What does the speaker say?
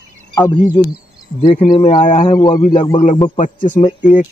अभी जो देखने में आया है वो अभी लगभग 25 में एक।